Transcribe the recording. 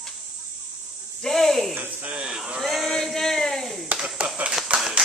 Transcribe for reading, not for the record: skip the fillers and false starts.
Dave. It's Dave. All right. Hey, Dave.